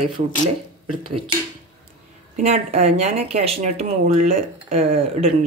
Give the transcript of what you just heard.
ഫ്രൂട്ടിൽ എടുത്ത് വെച്ചു. പിന്നെ ഞാൻ കാഷ്യൂനട്ട് മുകളിൽ ഇടുന്നില്ല.